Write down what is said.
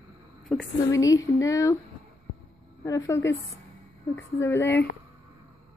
Focuses on my knee. No. Out of focus. Focus is over there.